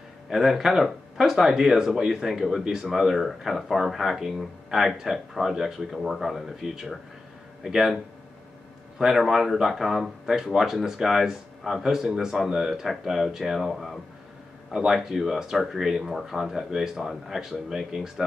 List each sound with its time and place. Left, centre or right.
0.3 s a man's voice: centre